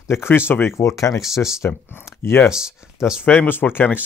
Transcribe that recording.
The Krýsuvík volcanic system. Yes, that's famous volcanic